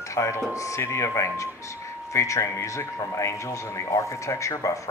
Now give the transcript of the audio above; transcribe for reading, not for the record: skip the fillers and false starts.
Titled City of Angels, featuring music from Angels in the Architecture by